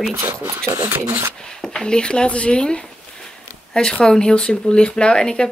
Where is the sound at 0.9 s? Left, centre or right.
Right.